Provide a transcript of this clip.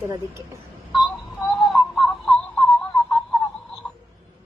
ಅದಕ್ಕೆ.